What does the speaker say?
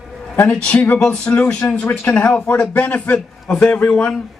And achievable solutions which can help for the benefit of everyone.